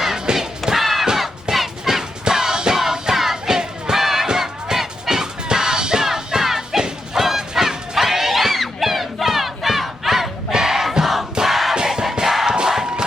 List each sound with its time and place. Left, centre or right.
0.3 s a sound: centre
1.5 s music: centre
2.2 s music: centre
3.9 s battle cry: centre
4.4 s music: centre
6.7 s a sound: right
10.5 s battle cry: centre
11.4 s music: centre
11.7 s music: right
12.2 s music: centre
12.5 s battle cry: right